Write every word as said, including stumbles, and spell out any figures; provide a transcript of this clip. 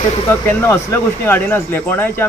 ते तुका केन्ना असल्या गोश्टी हाडिनासले कोणायचे.